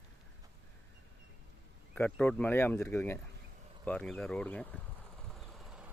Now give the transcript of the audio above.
Cut road மேலேயே அமைஞ்சிருக்குதுங்க. பாருங்கள், இதான் ரோடுங்க.